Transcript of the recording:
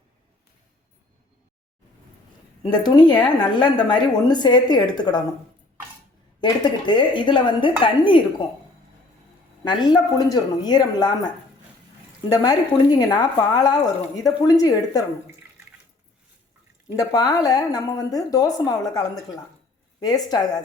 இந்த துணியை நல்லா இந்த மாதிரி ஒன்று சேர்த்து எடுத்துக்கிடணும். எடுத்துக்கிட்டு இதில் வந்து தண்ணி இருக்கும், நல்லா புழிஞ்சிடணும், ஈரம் இல்லாமல். இந்த மாதிரி புழிஞ்சிங்கன்னா பாலாக வரும். இதை புழிஞ்சு எடுத்துடணும். இந்த பாலை நம்ம வந்து தோசை மாவில் கலந்துக்கலாம், வேஸ்ட் ஆகாது.